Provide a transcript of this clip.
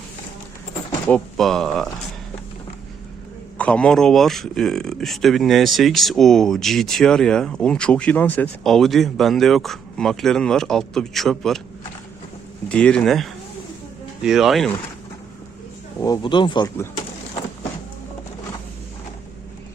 Hoppa. Camaro var. Üstte bir NSX. O GTR ya. Oğlum çok iyi lan set. Audi bende yok. McLaren var. Altta bir çöp var. Diğeri ne? Diğeri aynı mı? O bu da mı farklı?